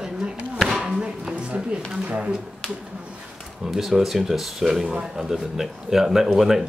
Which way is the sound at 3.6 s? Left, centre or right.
Centre.